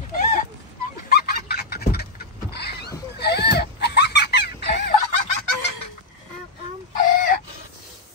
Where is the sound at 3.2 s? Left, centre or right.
Left.